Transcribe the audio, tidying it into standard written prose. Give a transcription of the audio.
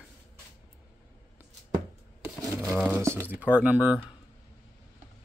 This is the part number.